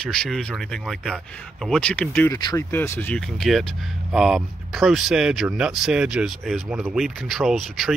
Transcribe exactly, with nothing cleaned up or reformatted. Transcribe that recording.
Your shoes or anything like that. Now what you can do to treat this is you can get um, Pro-Sedge or Nutsedge is, is one of the weed controls to treat.